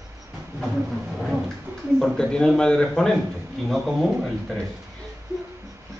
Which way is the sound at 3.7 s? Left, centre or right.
Centre.